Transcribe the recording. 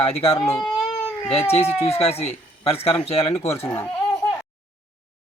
అధికారులు దయచేసి చూసి పరిష్కారం చేయాలని కోరుతున్నాం.